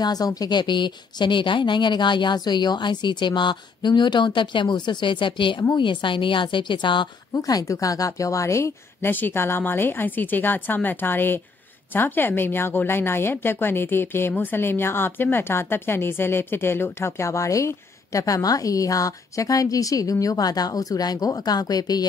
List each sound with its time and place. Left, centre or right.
0.0 s speech: left
7.3 s a woman's voice: left
9.1 s a woman's voice: left